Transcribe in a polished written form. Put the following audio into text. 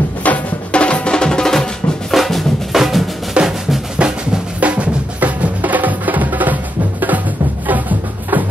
(no speech)